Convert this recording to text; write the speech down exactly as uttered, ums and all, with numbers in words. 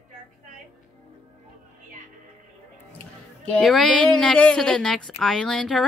Get You're right next to the next island.